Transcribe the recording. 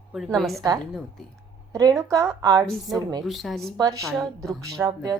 पण वेळ नमस्कार. आली नव्हती. रेणुका आर्ट्स मी सौ निर्मित वृषाली स्पर्श काळे, दृकश्राव्य.